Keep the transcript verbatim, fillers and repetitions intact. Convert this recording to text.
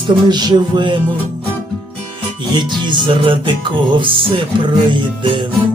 Ми живемо, є ті, заради кого все пройдемо.